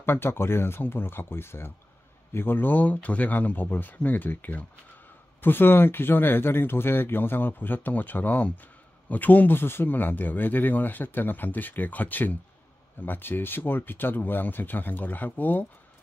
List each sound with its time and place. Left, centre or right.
0.0 s speech: left